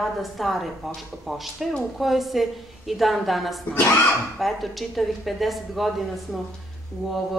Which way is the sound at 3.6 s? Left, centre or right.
Left.